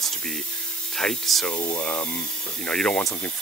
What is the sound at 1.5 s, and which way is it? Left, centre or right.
Speech, centre.